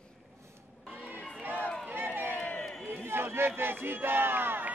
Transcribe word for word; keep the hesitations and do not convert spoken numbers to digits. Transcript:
Ni se os necesita.